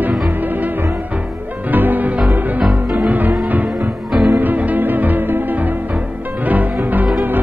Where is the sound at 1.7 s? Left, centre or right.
Right.